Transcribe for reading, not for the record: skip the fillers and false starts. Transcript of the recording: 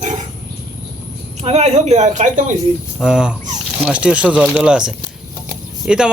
আমি আইজ হোক খাইতাম হইছি। হ্যাঁ, মাছটি অবশ্য জলজলা আছে। এটা।